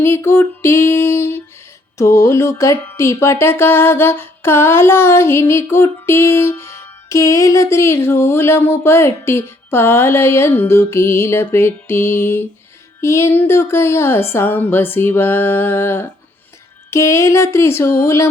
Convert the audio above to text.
కుట్టి, తోలు కట్టి పటకాగా కాలాహిని కుట్టి, కేల త్రిశూలము పట్టి పాలయందు కీల పెట్టి, ఎందుకయా సాంబ శివ? కేల త్రిశూలం.